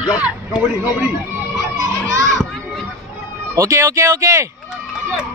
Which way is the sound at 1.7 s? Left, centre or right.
Right.